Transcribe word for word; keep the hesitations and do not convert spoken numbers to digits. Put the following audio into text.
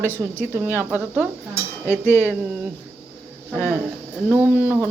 শুনছি, তুমি আপাতত এতে নুন।